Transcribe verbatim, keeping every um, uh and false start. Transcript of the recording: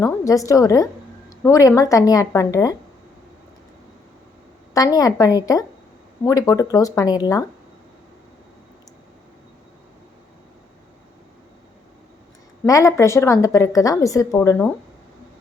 Just ஒரு நூறு ML தண்ணி ஆட் பண்ணுறேன். தண்ணி ஆட் பண்ணிவிட்டு மூடி போட்டு க்ளோஸ் பண்ணிடலாம். மேலே ப்ரெஷர் வந்த பிறகு தான் விசில் போடணும்.